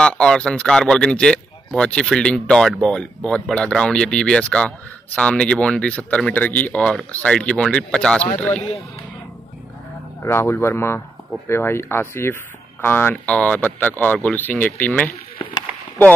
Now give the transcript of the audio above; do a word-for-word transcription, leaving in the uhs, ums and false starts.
और संस्कार बॉल के नीचे बहुत अच्छी fielding, dot ball. बहुत बड़ा ग्राउंड ये D B S का। सामने की बाउंड्री सत्तर मीटर की और साइड की बाउंड्री पचास मीटर की। राहुल वर्मा, ओपे भाई, आसिफ खान और बत्तख और गोलू सिंह एक टीम में।